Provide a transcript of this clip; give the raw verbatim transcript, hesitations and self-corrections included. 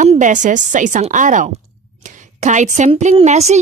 Beses sa isang araw. Kahit simpleng message.